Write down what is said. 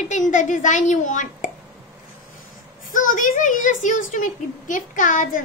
In the design you want. So these are you just used to make gift cards.